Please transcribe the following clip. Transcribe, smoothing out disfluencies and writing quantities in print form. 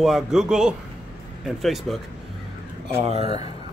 Google and Facebook are